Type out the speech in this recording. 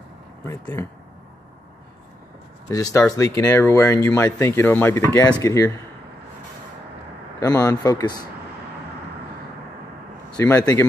Right there. It just starts leaking everywhere, and you might think, you know, it might be the gasket here. Come on, focus. So you might think it